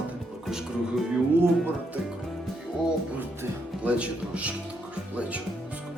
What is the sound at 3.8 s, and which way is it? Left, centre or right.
Speech, right.